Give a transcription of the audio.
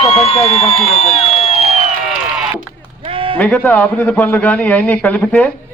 పంచాయతీ పంపించడం జరిగింది. మిగతా అభివృద్ధి పనులు కానీ అన్నీ కలిపితే.